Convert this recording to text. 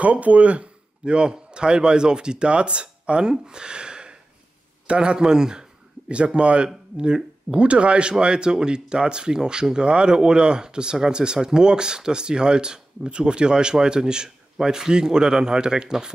Kommt wohl ja teilweise auf die Darts an. Dann hat man, ich sag mal, eine gute Reichweite und die Darts fliegen auch schön gerade. Oder das Ganze ist halt Murks, dass die halt in Bezug auf die Reichweite nicht weit fliegen oder dann halt direkt nach